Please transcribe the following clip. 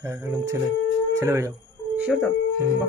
হ্যাঁ, একদম ছেলে ছেলে হয়ে যাও। শিওর তো? হুম।